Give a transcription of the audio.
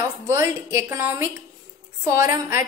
Of World Economic Forum at